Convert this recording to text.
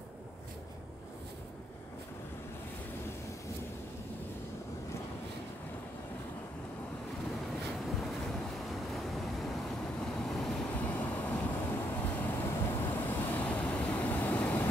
(no speech)